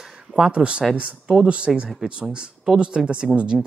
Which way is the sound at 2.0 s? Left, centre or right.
Right.